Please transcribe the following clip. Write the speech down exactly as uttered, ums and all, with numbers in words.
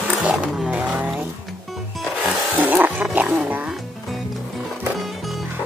Hấp dẫn mọi người ơi. Nhìn rất là hấp dẫn luôn đó.